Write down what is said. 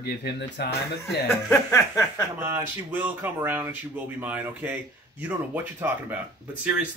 Give him the time of day. Come on, she will come around and she will be mine, okay? You don't know what you're talking about. But seriously.